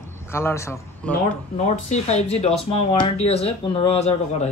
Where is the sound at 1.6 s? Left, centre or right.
Left.